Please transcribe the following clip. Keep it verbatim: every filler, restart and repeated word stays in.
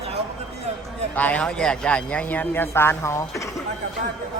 ไปเขาแยกย้ายเมียเฮียนเมียซานเขา มากลับบ้านกลับบ้าน.